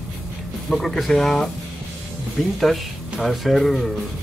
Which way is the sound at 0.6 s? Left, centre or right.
Centre.